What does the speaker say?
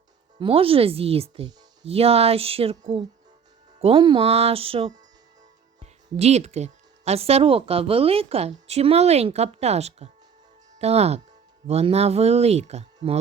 Може з'їсти ящірку, комашок. Дітки, а сорока велика чи маленька пташка? Так, вона велика.